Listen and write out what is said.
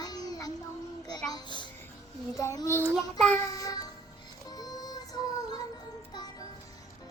말랑 동그란 유달미야다. 소원 따로.